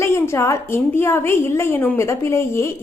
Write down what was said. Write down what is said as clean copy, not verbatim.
இல்லை என்றால் இந்தியாவே இல்லை எனும் மிதப்பிலேயே.